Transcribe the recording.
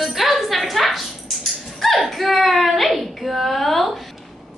Good girl, December touch. Good girl, there you go.